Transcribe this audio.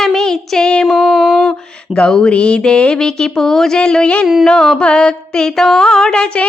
మిచ్చేము. గౌరీదేవికి పూజలు ఎన్నో భక్తితోడ.